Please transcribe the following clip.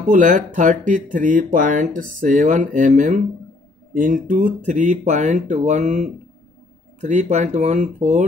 Example है 33.7 mm into 3.14।